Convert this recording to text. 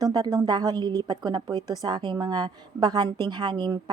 Itong tatlong dahon, ililipat ko na po ito sa aking mga bakanting hanging.